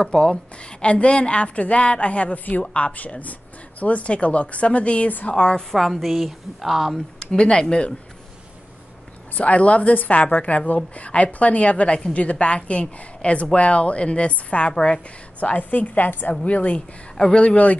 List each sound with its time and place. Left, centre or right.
0.0 s a woman's voice: centre
5.7 s a woman's voice: centre
7.2 s a woman's voice: left
9.4 s a woman's voice: left
17.2 s a woman's voice: left